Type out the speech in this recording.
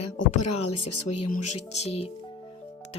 опиралися в своєму житті.